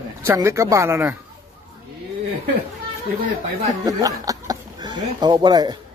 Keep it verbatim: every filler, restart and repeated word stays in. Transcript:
ช่างเล็กกลับบ้านแล้วนะ นี่ไม่ได้ไปบ้านนี่เลย เอาบ่ได้